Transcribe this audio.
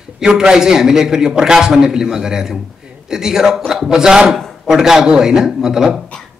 यो try चाहिँ हामीले एक फेरि यो प्रकाश भन्ने फिल्ममा गरेका थियौँ। त्यतिखेर पुरा बजार पड्काएको होइन, मतलब।